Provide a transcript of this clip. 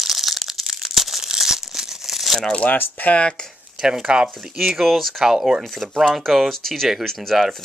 And our last pack, Kevin Cobb for the Eagles, Kyle Orton for the Broncos, TJ Houshmandzadeh for